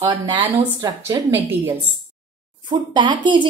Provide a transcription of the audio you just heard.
or nanostructured materials. Food packaging.